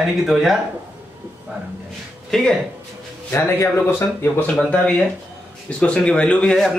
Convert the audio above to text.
यानी कि 2000 बार हो जाएगा। ठीक है, ध्यान रखिए आप लोग क्वेश्चन, ये क्वेश्चन बनता भी है, इस क्वेश्चन की वैल्यू भी है।